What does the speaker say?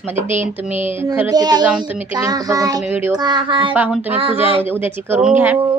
देईन. तुम्ही खरंच तिथं जाऊन तुम्ही ते लिंक बघून तुम्ही व्हिडिओ पाहून तुम्ही पूजा उद्याची करून घ्या.